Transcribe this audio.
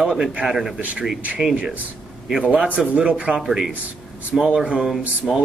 Development pattern of the street changes. You have lots of little properties, smaller homes, smaller.